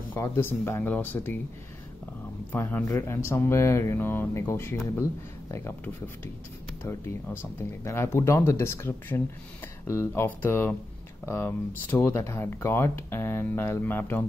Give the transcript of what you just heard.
Got this in Bangalore city, 500 and somewhere, you know, negotiable, like up to 50, 30 or something like that. I put down the description of the store that I had got, and I'll map down.